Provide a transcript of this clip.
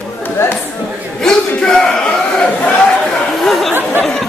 That's Ithaca!